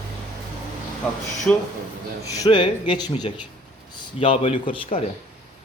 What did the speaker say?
Bak, şu şuraya geçmeyecek. Yağ böyle yukarı çıkar ya.